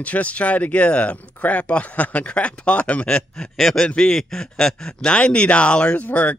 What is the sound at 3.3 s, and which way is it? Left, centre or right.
A man's voice, centre.